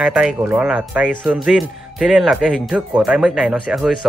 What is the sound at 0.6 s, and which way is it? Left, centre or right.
Speech, right.